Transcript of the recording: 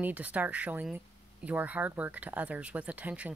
Need to start showing your hard work to others with attention.